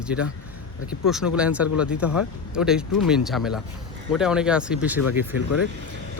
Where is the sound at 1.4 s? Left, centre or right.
Centre.